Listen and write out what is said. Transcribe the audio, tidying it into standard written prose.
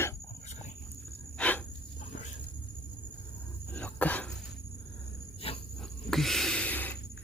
Laka. Okay.